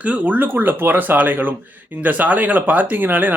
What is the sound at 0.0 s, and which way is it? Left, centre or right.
Speech, right.